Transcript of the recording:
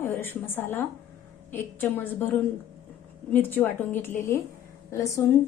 Everest मसाला, 1 चमच भरून मिरची वाटून घेतलेली, लसूण.